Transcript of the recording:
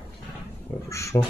Хорошо.